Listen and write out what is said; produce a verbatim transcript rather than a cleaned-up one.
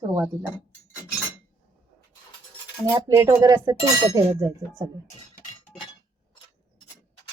सुरुवातीला. आणि या प्लेट वगैरे असतात ते इथं ठेवत जायचं सगळे.